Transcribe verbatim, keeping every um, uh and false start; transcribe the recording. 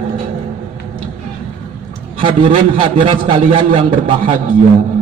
Hadirin hadirat sekalian yang berbahagia.